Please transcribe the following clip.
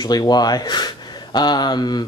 Usually why.